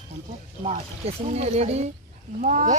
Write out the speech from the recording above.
মাছ casing নিয়ে ready. মাছ।